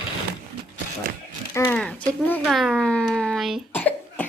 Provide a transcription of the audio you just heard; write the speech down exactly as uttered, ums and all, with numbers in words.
อ่า เช็ดมูกหน่อย